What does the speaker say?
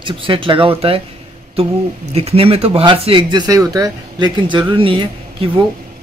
Chipset लगा होता है तो वो दिखने में तो बाहर से एक जैसा ही होता है, लेकिन ज़रूरी नहीं है कि वो।